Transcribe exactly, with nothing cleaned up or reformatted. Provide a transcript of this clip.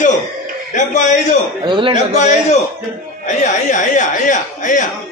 డెబ్బై ఐదు డెబ్బై ఐదు అయ్యా అయ్యా అయ్యా అయ్యా అయ్యా.